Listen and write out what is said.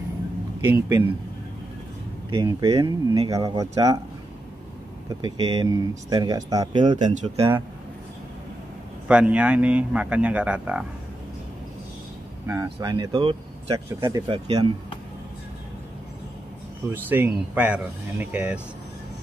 Kingpin. Kingpin ini kalau kocak itu bikin setir nggak stabil dan juga bannya ini makannya nggak rata. Nah, selain itu cek juga di bagian bushing per ini guys.